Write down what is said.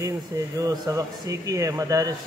से जो सबक सीखी है मदारिस।